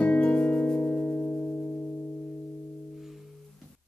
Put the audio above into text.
(no speech)